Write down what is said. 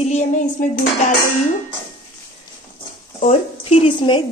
इसलिए मैं इसमें गुड़ डाल रही हूँ और फिर इसमें।